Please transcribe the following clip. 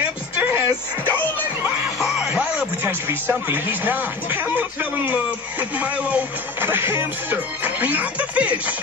Hamster has stolen my heart. Milo pretends to be something he's not. Pamela fell in love with Milo the hamster, not the fish.